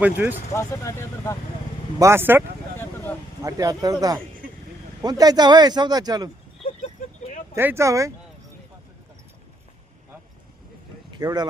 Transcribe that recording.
25 62 78 10. कोणत्याचा होय सौदा चालू? त्याचा होय. केवढ्याला?